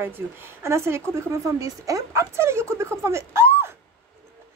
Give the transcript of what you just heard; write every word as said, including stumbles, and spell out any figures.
You. And I said, it could be coming from this. I'm telling you, it could be coming from it. Ah!